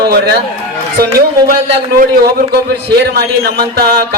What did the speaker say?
So ನೀವು ಮೊಬೈಲ್ದಾಗ ನೋಡಿ ಒಬ್ರಿಗೊಬ್ರು ಶೇರ್ ಮಾಡಿ ನಮ್ಮಂತ.